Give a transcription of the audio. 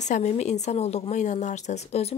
Səmimi insan olduğuma inanarsınız. Özüm.